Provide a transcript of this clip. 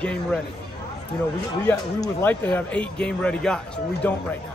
Game ready. You know, we would like to have 8 game ready guys. We don't right now.